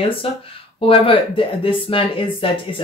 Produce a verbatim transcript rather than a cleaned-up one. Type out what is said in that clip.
Is. Whoever th- this man is that is.